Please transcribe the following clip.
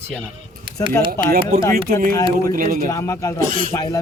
येणार. सर, काल पारनेर तालुक्यात यापूर्वी तुम्ही निवडणूक हाय व्होल्टेज लढवल्या. ड्रामा काल रात्री पाहायला.